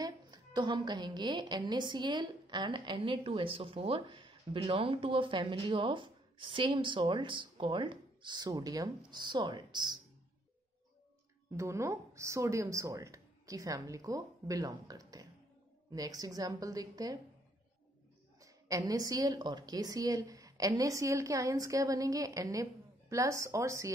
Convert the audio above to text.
तो हम कहेंगे NaCl and Na2SO4 belong to a family of same salts called sodium salts. दोनों sodium salt की फैमिली को बिलोंग करते हैं। नेक्स्ट एग्जाम्पल देखते हैं, NaCl और KCl। NaCl के आयंस क्या बनेंगे? Na plus और Cl।